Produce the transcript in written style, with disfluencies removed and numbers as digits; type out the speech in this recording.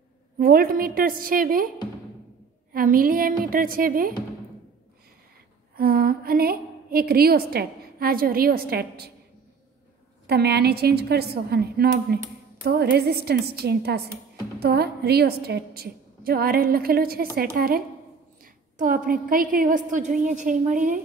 Volt metres છે બે, આ મિલી એમીટર છે બે અને એક રિયોસ્ટેટ. આ જો રિયોસ્ટેટ છે, તમે આને ચેન્જ કરશો અને નોબને, તો રેઝિસ્ટન્સ ચેન્જ થશે. તો આ રિયોસ્ટેટ છે. જો આરએલ લખેલું છે, સેટ આરએલ. તો આપણે કઈ કઈ વસ્તુ જોઈએ છે એ મળી ગઈ.